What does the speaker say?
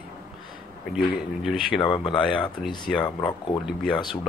Indonesia के अलावा Malaya, Tunisia, Morocco, Libya, Sudan.